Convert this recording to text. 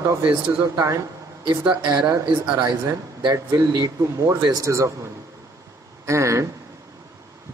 Of wastage of time, if the error is arisen, that will lead to more wastage of money. And